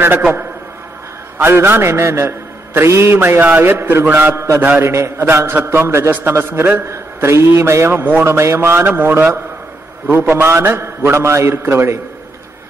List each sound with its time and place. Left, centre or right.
1.4 s a man's voice: right